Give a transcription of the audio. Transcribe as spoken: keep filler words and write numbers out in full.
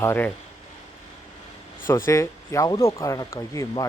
ಸೊಸೆ ಯಾವುದೋ ಕಾರಣಕ್ಕಾಗಿ.